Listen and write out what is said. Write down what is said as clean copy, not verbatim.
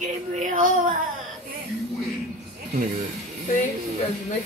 See, she got Jamaican.